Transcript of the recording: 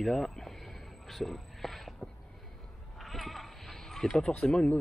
Là, c'est pas forcément une mauvaise.